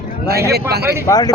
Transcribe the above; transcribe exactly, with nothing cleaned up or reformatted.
नाही येत काँग्रेस.